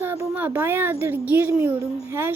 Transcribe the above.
Hesabıma bayağıdır girmiyorum. Her